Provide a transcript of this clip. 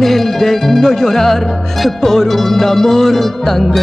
El de no llorar por un amor tan